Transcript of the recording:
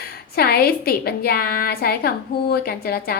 ใช้สติปัญญาใช้คำพูดการเจรจา